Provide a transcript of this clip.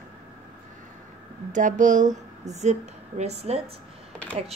Double zip wristlet.